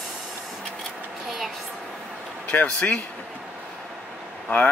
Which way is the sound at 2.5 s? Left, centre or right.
Left.